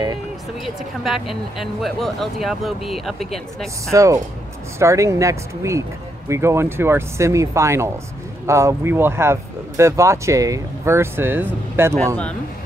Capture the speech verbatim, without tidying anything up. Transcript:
So we get to come back, and, and what will El Diablo be up against next time? So, starting next week, we go into our semifinals. Uh, we will have Vivace versus Bedlam. Bedlam.